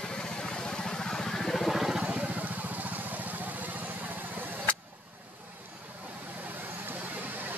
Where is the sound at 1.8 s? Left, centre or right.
Centre.